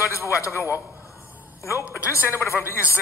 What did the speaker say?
All these people are talking war. No, do you see anybody from the East?